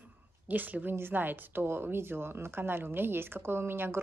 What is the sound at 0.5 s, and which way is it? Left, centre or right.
A woman's voice, right.